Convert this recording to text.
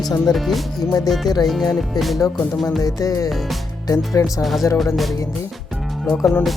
అందరికీ ఈ మధ్య అయితే రహీంగాని పెళ్లిలో కొంతమంది అయితే 10th friends హాజరవ్వడం జరిగింది. లోకల్ నుండి.